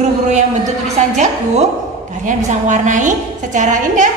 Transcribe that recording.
Huruf-huruf yang bentuk tulisan jagung, kalian bisa mewarnai secara indah.